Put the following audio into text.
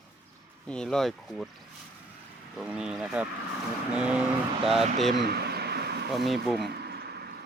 มีรอยขูด ตรงนี้นะครับนิดนึงตาเต็ม ก็มีบุ่ม